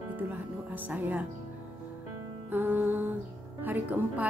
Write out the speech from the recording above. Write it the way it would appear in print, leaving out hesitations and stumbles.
Itulah doa saya. Hari keempat.